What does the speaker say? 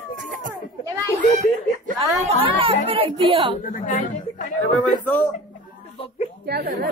अरे पे रख दिया। क्या कर रहा है?